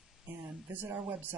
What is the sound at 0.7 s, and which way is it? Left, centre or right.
Speech, right.